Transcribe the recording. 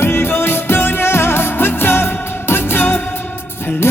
놀고 있더냐. 번쩍 번쩍.